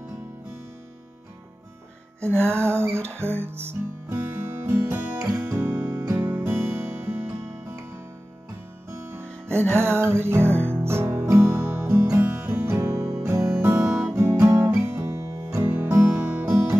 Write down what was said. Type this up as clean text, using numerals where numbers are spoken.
And how it hurts. And how it yearns.